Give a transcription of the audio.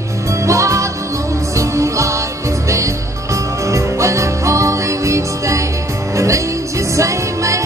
What a lonesome life it's been. When I call you each day, the things you say make.